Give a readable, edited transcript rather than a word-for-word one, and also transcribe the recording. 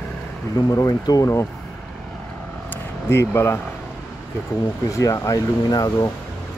Il numero 21 Dybala, che comunque sia ha illuminato.